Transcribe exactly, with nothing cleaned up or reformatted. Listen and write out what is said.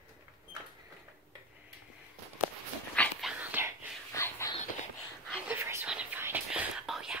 I found her. I found her. I'm the first one to find her. Oh yeah.